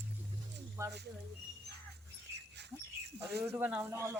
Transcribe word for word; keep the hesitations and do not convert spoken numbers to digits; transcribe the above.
ইউটিউবে নাম না।